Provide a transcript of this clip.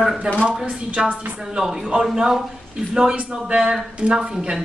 Democracy, justice and law. You all know, if law is not there, nothing can.